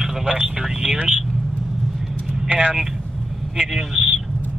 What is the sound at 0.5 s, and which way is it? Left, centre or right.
Speech, centre.